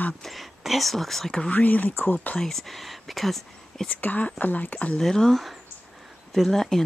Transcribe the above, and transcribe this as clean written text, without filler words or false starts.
This looks like a really cool place because it's got like a little villa in.